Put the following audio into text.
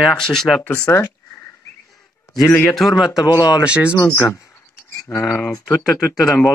Yaxshi ishlab tursa, yiliga 4 marta bola olishingiz mumkin. To'rtta to'rttadan bola.